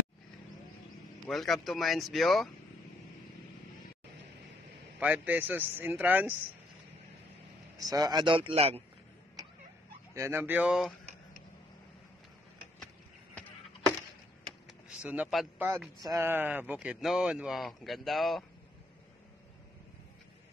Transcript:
Welcome to Mines View. 5 pesos entrance. Sa adult lang. Yan ang view. So napadpad sa Bukidnon. Wow, ganda oh.